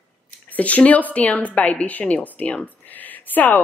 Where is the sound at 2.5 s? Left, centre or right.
Left.